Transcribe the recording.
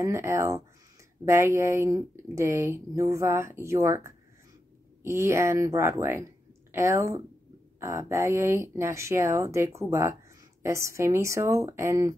En el Ballet de Nueva York y en Broadway. El Ballet Nacional de Cuba es famoso en.